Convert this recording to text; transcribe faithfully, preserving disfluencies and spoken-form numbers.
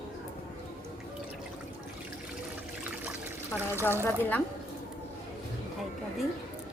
কড়াই জলটা দিলাম, ঢাইকা দিই।